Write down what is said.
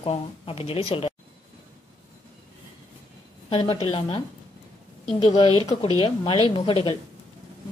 அப்படின்னு சொல்லி சொல்கிறார். அது மட்டும் இல்லாமல் இங்கு இருக்கக்கூடிய மலை முகடுகள்.